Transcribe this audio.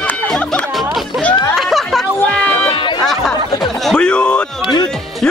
Buyut! Buyut!